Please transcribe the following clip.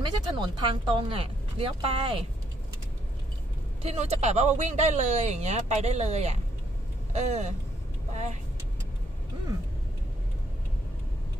ไม่ใช่ถนนทางตรงอ่ะเลี้ยวไป ที่นู้นจะแบบว่าวิ่งได้เลยอย่างเงี้ยไปได้เลยอ่ะ เออไป